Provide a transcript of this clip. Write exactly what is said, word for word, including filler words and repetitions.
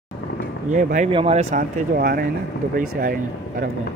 ये भाई भी हमारे साथ थे जो आ रहे हैं ना, दुबई से आए हैं, अरब हैं।